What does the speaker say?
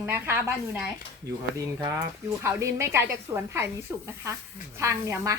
นะคะ บ้านอยู่ไหน อยู่เขาดินครับ อยู่เขาดินไม่ไกลจากสวนไผ่มีสุขนะคะ ช่างเนี่ยมา